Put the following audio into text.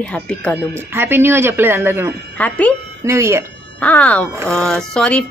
Happy Kanuma. Happy new year చెప్పలేదు అందరికీ. Happy new year. Sorry.